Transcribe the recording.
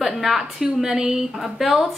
but not too many. A belt.